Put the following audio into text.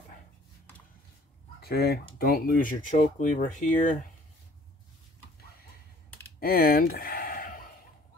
Okay, don't lose your choke lever here. And